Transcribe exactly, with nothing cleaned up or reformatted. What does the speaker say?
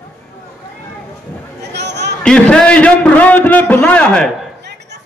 किसे यमराज ने बुलाया है?